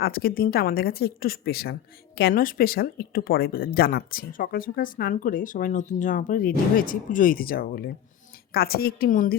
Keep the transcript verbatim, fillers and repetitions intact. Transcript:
আজকের দিনটা আমাদের কাছে একটু স্পেশাল। কেন স্পেশাল একটু পরে জানাচ্ছি। সকাল সকাল স্নান করে সবাই নতুন জামা পরে রেডি হয়েছে পুজো দিতে যাবো বলে। কাছেই একটি মন্দির।